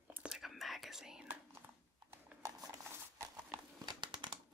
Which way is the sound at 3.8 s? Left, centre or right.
Right.